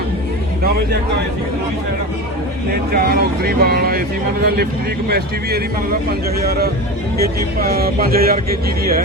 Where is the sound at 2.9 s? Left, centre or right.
Right.